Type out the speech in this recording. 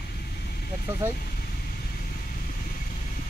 Exercise.